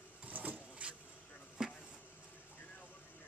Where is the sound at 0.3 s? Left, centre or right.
Right.